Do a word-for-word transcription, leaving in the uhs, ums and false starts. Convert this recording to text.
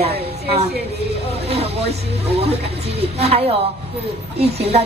谢谢你，哦，你很窝心，我很感激你。那还有，嗯，疫情大。